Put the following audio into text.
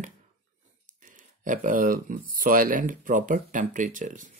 and proper temperatures.